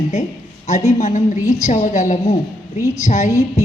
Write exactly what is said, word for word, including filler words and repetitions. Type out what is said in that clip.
అంటే అది మనం రీచ్ అవ్వగలము, రీచ్ అయ్యి.